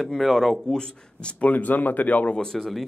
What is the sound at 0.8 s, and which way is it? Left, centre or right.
Speech, left.